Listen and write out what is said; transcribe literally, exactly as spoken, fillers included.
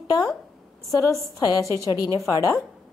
સરસ થયા છે ચડીને ફાડા.